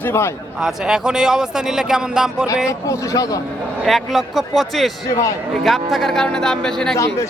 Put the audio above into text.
জি ভাই। আচ্ছা, এখন এই অবস্থা নিলে কেমন দাম পড়বে? 1,25,000। 1,25,000। জি ভাই। এই গাব থাকার কারণে দাম বেশি নাকি? দাম বেশি।